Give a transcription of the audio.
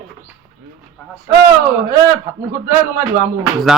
অ' এই ভাত মুখত দে নমাই দিবা মোৰ।